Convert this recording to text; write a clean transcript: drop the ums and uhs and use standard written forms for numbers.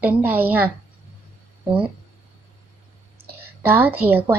Đến đây ha. Đó thì cô.